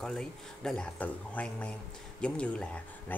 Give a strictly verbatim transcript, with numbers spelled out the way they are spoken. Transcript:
Có lý, đó là tự hoang mang. Giống như là nãy.